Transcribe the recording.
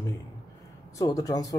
So the transfer